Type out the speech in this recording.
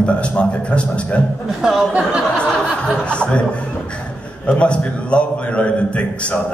Bit of smack at Christmas, ken? It must be lovely round the Dinks on.